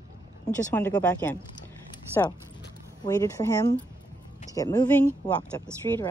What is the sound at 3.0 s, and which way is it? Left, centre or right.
Speech, centre.